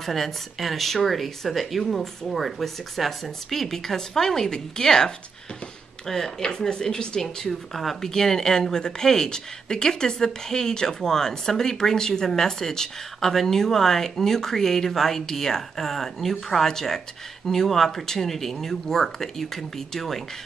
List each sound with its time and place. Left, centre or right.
0.0 s speech: centre
7.4 s speech: centre